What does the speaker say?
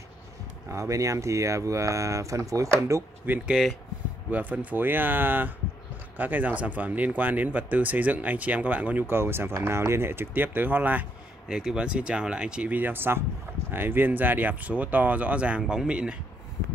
Đó, bên em thì vừa phân phối khuôn đúc, viên kê, vừa phân phối các cái dòng sản phẩm liên quan đến vật tư xây dựng. Anh chị em các bạn có nhu cầu về sản phẩm nào liên hệ trực tiếp tới hotline để tư vấn. Xin chào lại anh chị video sau. Đấy, viên da đẹp, số to rõ ràng, bóng mịn này.